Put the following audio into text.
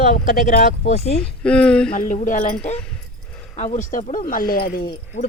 ఒక్క దగ్గర ఆకుపోసి మళ్ళీ ఉడియాలంటే ఆ ఉడిసేటప్పుడు మళ్ళీ అది.